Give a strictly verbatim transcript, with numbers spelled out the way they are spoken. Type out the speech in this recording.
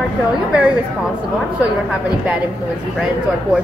Marshall, you're very responsible. I'm sure you don't have any bad influence friends or boyfriends.